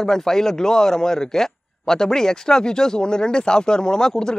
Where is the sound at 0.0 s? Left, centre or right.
Centre.